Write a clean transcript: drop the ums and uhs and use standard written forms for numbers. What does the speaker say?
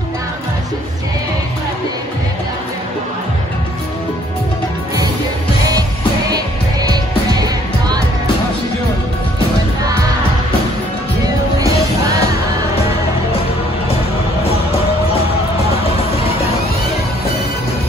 Not much has changed, but they lived out their lives. And your great, great, great granddaughter. How's she doing? Doing fine, doing fine.